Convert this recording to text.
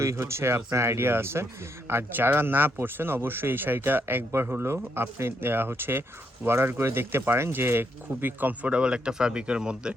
হচ্ছে আপনার আইডিয়া আছে। আর যারা না পরছেন অবশ্যই এই শাড়িটা একবার হলেও আপনি হচ্ছে অর্ডার করে দেখতে পারেন যে খুবই কমফোর্টেবল একটা ফ্যাব্রিকের মধ্যে।